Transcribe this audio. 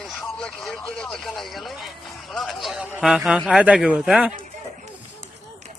Ha, ha, ayda вот, ha?